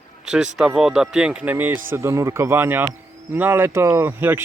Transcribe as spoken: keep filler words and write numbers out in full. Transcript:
Czysta woda, piękne miejsce do nurkowania. No ale to jak